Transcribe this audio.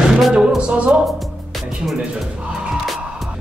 순간적으로 써서 힘을 내줘야 돼요.